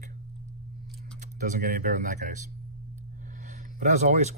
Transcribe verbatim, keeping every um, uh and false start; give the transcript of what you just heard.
Doesn't get any better than that, guys. But as always,